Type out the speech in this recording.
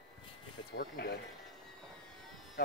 If it's working good.